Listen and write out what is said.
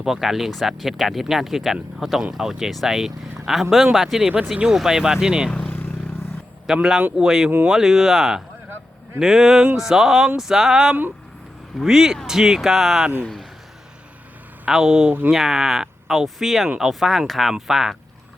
พาะการเลี้ยงสัตว์เฮ็ดการเฮ็ดงานคือกันเฮาต้องเอาใจใส่อ่ะเบิ่งบาดที่นี่เพิ่นสิยู่ไปบาดที่นี่ กำลังอวยหัวเรือ หนึ่งสองสาม วิธีการ เอาหญ้าเอาเฟี้ยง เอาฟางข้ามฟาก